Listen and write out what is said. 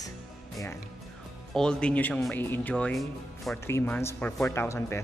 Ayan. All din nyo siyang mai-enjoy for 3 months for 4,000 pesos.